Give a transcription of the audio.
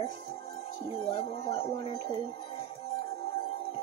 A few levels, like 1 or 2.